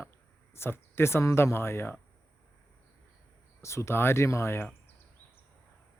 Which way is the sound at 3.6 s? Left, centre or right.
Left.